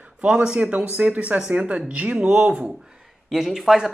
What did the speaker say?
Forma-se então 160 de novo. E a gente faz a